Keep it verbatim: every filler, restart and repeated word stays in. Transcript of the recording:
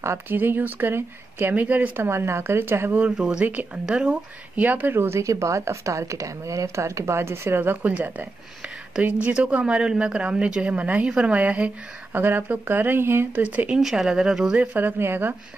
आप चीज़ें यूज़ करें, केमिकल इस्तेमाल ना करें, चाहे वो रोज़े के अंदर हो या फिर रोज़े के बाद अफ्तार के टाइम हो, यानी अफ्तार के बाद जैसे रोज़ा खुल जाता है। तो इन चीज़ों को हमारे उलमा कराम ने जो है मना ही फरमाया है। अगर आप लोग कर रही हैं तो इससे इंशाअल्लाह ज़रा रोज़े फ़र्क नहीं आएगा।